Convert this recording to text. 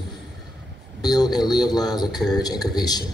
Build and live lives of courage and conviction.